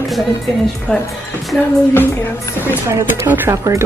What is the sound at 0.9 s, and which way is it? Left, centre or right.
Speech, centre.